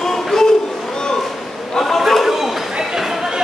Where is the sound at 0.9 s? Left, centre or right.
Left.